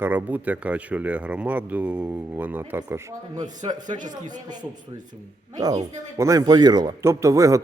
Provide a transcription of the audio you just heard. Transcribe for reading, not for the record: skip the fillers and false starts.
Карабут, яка очолює громаду, вона також. Вона всячески способствує цьому. Ми їздили Вона їм повірила. Тобто ви